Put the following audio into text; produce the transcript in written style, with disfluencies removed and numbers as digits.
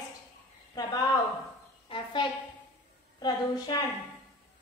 प्रभाव, एफेक्ट, प्रदूषण।